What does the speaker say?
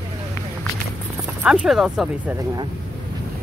I'm sure they'll still be sitting there.